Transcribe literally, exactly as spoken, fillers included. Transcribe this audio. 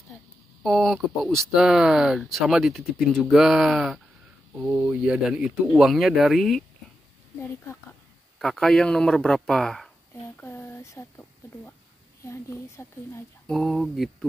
Oh, ke Pak Ustadz. Sama dititipin juga. Oh iya, dan itu uangnya dari? Dari kakak. Kakak yang nomor berapa? Ya, ke satu, kedua. Ya, disatuin aja. Oh gitu.